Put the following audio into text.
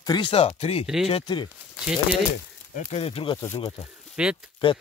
Три са, три, четири. Четири. Е, къде е другата, другата? Пет. Пет.